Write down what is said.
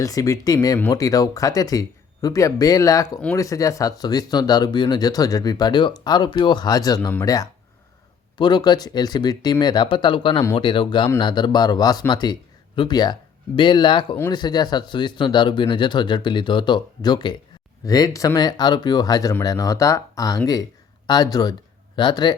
LCB ટીમે મોટી રવ ખાતેથી રૂપિયા 2,19,720નો દારૂબીયરનો જથ્થો ઝડપી પાડ્યો. આરોપીઓ હાજર ન મળ્યા. પૂર્વ કચ્છ એલસીબી ટીમે રાપર તાલુકાના મોટી રવ ગામના દરબાર વાસમાંથી રૂપિયા 2,19,720નો દારૂબીયરનો જથ્થો ઝડપી લીધો હતો. જોકે રેડ સમયે આરોપીઓ હાજર મળ્યા ન હતા. આ અંગે આજરોજ રાત્રે.